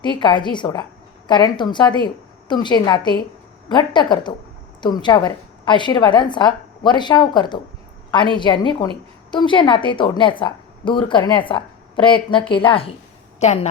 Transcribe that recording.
ती काळजी सोडा, कारण तुमचा देव तुमचे नाते घट्ट करतो, तुमच्यावर आशीर्वादांचा वर्षाव करतो आणि ज्यांनी कोणी तुमचे नाते तोडण्याचा, दूर करण्याचा प्रयत्न केला आहे त्यांना.